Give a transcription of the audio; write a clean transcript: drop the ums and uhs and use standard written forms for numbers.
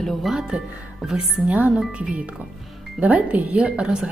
Малювати весняну квітку. Давайте її розглянемо.